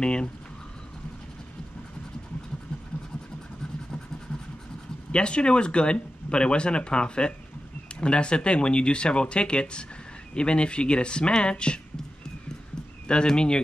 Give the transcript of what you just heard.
Man. Yesterday was good, but it wasn't a profit. And that's the thing, when you do several tickets, even if you get a smash, doesn't mean you're